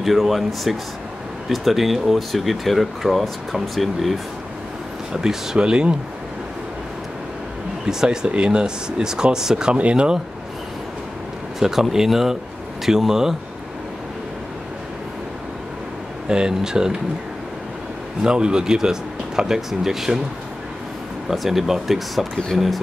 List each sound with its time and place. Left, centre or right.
0.0 s speech: centre
5.1 s speech: centre
7.8 s speech: centre
11.6 s speech: centre
16.3 s speech: centre
18.2 s speech: centre
21.3 s speech: centre